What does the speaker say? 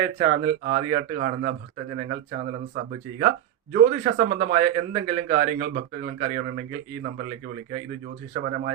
Channel ആദ്യമായിട്ട് കാണുന്ന ഭക്തജനങ്ങൾ ചാനൽ ഒന്ന് സബ് ചെയ്യുക. ജ്യോതിഷ സംബന്ധമായ എന്തെങ്കിലും കാര്യങ്ങൾ ഭക്തജനങ്ങൾക്ക് അറിയണമെങ്കിൽ ഈ നമ്പറിലേക്ക് വിളിക്കുക. ഇത് ജ്യോതിഷപരമായ